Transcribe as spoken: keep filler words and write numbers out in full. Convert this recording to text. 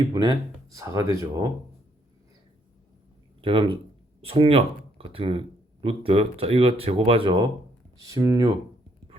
분의 사가 되죠. 자, 그럼 속력 같은 경우는 루트, 자, 이거 제곱하죠. 십육.